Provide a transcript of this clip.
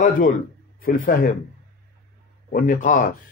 رجل في الفهم والنقاش.